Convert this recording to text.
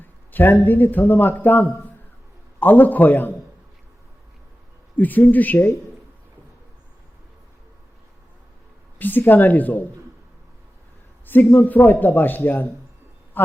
Kendini tanımaktan alıkoyan üçüncü şey psikanaliz oldu. Sigmund Freud'la başlayan.